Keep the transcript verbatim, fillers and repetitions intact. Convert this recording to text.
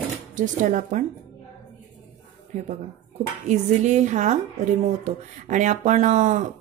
Just त्याला आपण, हे बघा, खूप इझिली हा रिमूव्ह होतो आणि आपण.